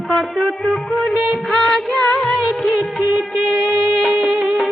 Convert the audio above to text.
কতটুকু লেখা যায় চিঠিতে।